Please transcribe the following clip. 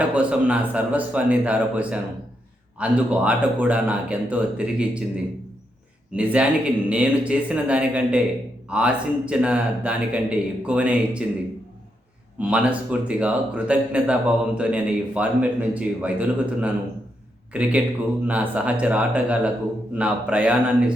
కోసం నా సర్వస్వాన్ని ధారపోశాను. అందుకు ఆట కూడా నాకెంతో తిరిగి ఇచ్చింది. నిజానికి నేను చేసిన దానికంటే, ఆశించిన దానికంటే ఎక్కువనే ఇచ్చింది. మనస్ఫూర్తిగా కృతజ్ఞతాభావంతో నేను ఈ ఫార్మెట్ నుంచి వైదొలుగుతున్నాను. క్రికెట్కు, నా సహచర ఆటగాళ్లకు, నా ప్రయాణాన్ని.